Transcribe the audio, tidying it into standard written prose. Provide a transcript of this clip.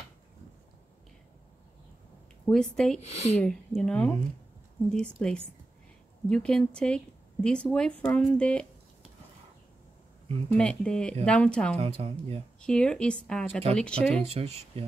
We stay here, you know, in this place. You can take this way from the downtown. Downtown, yeah. Here is a Catholic church. Catholic church, yeah.